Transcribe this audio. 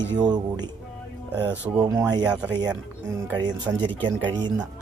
വീതിയോടുകൂടി സുഗമമായി യാത്ര ചെയ്യാൻ കഴിയുന്ന, സഞ്ചരിക്കാൻ കഴിയുന്ന.